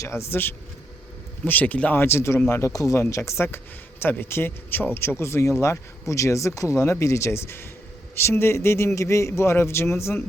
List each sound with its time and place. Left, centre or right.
0.1 s speech: left
1.5 s speech: left
2.0 s a man's voice: left